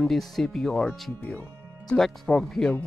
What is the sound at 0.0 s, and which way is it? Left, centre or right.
Speech, centre.